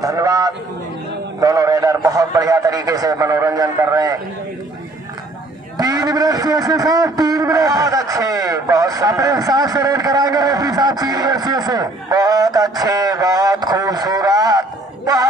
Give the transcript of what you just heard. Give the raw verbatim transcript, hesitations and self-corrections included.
धन्यवाद। दोनों रेडर बहुत बढ़िया तरीके से मनोरंजन कर रहे हैं। तीन मिनट से साहब, तीन मिनट। बहुत अच्छे, बहुत अपने हिसाब से रेड कराएंगे रेफरी साहब, तीन मिनट से। बहुत अच्छे, बहुत खूबसूरत, बहुत।